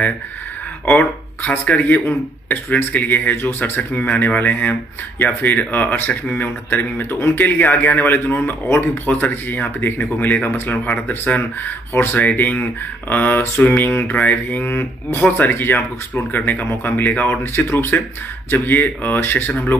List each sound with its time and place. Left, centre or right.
0.8 s speech: left
11.9 s speech: left
12.2 s speech: left
18.7 s speech: left